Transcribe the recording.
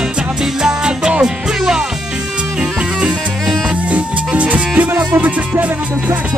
A mi lado. Give it up for Mr. Kevin on the saxophone.